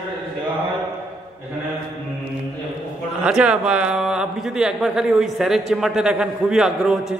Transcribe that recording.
দেওয়া হয় এখানে। আচ্ছা, আপনি যদি একবার খালি ওই স্যারের চেম্বারটা দেখান, খুবই আগ্রহ হচ্ছে।